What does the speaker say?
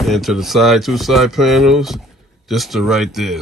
And to the side, two side panels, just to right there.